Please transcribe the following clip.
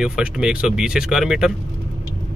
First में 120 square metre.